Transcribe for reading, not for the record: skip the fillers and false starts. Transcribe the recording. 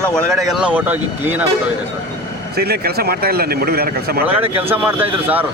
ಒಳಗಡೆಗೆಲ್ಲ ಹೊಟ್ಟೋಗಿ ಕ್ಲೀನಾಗಿ ಹೊಟ್ಟೋಗಿದೆ sir. Sir, ಇಲ್ಲಿ ಕೆಲಸ ಮಾಡ್ತಾ ಇಲ್ಲ ನಿಮ್ಮ ಹುಡುಗರು ಯಾರು ಕೆಲಸ ಮಾಡ್ತಾ? ಒಳಗಡೆ ಕೆಲಸ ಮಾಡ್ತಾ ಇದ್ರು ಸರ್.